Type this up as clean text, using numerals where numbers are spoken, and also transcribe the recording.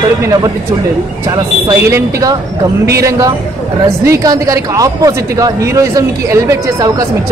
నేను ఎవరిది చూడలేదు. చాలా సైలెంట్గా, గంభీరంగా, రజనీకాంత్ గారికి ఆపోజిట్గా హీరోయిజంకి ఎలివేట్ చేసే అవకాశం ఇచ్చారు.